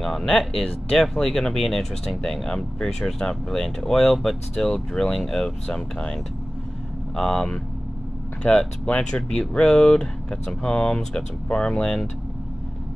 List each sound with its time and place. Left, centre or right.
0.0 s speech: centre
7.2 s speech: centre
8.5 s speech: left
9.1 s speech: centre